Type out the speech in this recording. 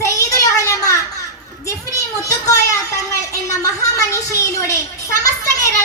സയ്യിദുൽ ഉലമ ജിഫ്രി മുത്തുക്കോയ തങ്ങൾ എന്ന മഹാമനീഷിയിലൂടെ സമസ്ത കേരള.